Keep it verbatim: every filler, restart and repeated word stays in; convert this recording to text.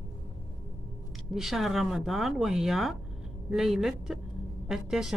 لشهر رمضان، وهي ليلة التاسع.